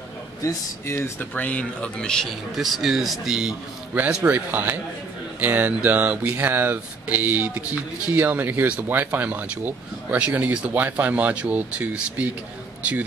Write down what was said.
This is the brain of the machine. This is the Raspberry Pi, and we have the key element here is the Wi-Fi module. We're actually going to use the Wi-Fi module to speak to